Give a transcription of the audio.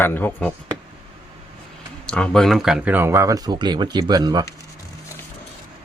กัน66เอาเบิ่งน้ำกันพี่น้องว่าวันศุกร์เลขมันจีเบิ่นบ่